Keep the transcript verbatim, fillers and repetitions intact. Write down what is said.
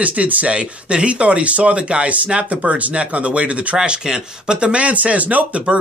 Did say that he thought he saw the guy snap the bird's neck on the way to the trash can, but the man says, nope, the bird